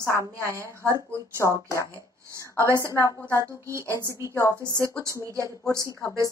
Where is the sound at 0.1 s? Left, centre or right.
Right.